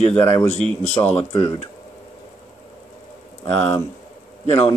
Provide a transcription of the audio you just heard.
You that I was eating solid food. You know,